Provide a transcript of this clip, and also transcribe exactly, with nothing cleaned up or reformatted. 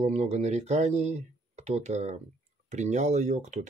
Много нареканий, кто-то принял ее, кто-то.